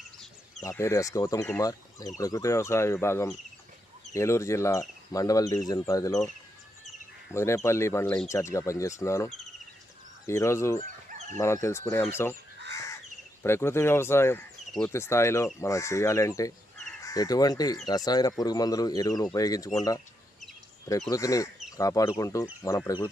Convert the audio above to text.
నా పేరు ఎస్ గౌతమ్ కుమార్. నేను ప్రకృతి వ్యవసాయ విభాగం ఏలూరు జిల్లా మండవల్లి డివిజన్ పరిధిలో ముదినేపల్లి మండల ఇన్ఛార్జిగా పనిచేస్తున్నాను. ఈరోజు మనం తెలుసుకునే అంశం, ప్రకృతి వ్యవసాయం పూర్తి స్థాయిలో మనం చేయాలంటే ఎటువంటి రసాయన పురుగు మందులు, ఎరువులు ఉపయోగించకుండా ప్రకృతిని కాపాడుకుంటూ మనం ప్రకృతి.